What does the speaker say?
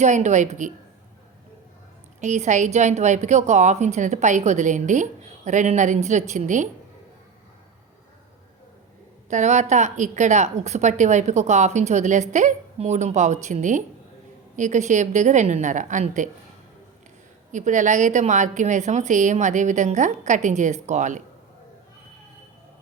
Joint వైపుకి, ఈ side joint వైపుకి ఒక హాఫ్ ఇంచ్ అనేది పైకి వదిలేయండి. 2.5 ఇంచులు వచ్చింది. తర్వాత ఇక్కడ ఉక్సు పట్టి వైపుకి ఒక హాఫ్ ఇంచ్ వదిలేస్తే 3.25 వచ్చింది. ఇక షేప్ దగ్గర 2.5 అంతే. ఇప్పుడు ఎలాగైతే మార్కింగ్ వేసామో సేమ్ అదే విధంగా కటింగ్ చేసుకోవాలి.